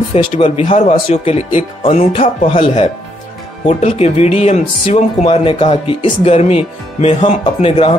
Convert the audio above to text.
Festival Bihar वासियों के लिए एक अनूठा पहल है। होटल के VDM Shivam Kumar ने कहा कि इस गर्मी में हम अपने ग्राहकों।